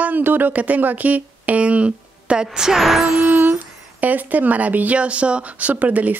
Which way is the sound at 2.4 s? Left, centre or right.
Centre.